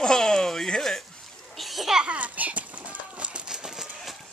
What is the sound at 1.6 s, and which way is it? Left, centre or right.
Splash, centre.